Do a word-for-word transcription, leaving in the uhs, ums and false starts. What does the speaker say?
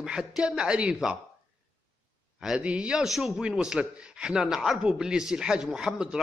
حتى معرفة. هذه هي، شوف وين وصلت. حنا نعرفوا باللي سي الحاج محمد.